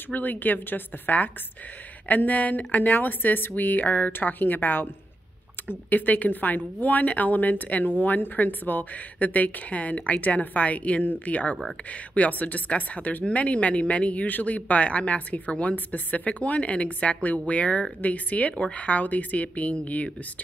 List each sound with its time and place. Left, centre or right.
0.1 s a woman's voice: left
5.9 s a woman's voice: left